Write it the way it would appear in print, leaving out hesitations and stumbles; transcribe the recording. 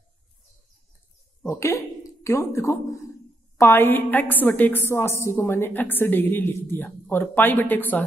Okay, क्यों? देखो पाई x बटे 180 को मैंने एक्स डिग्री लिख दिया और पाई बटे एक सौ।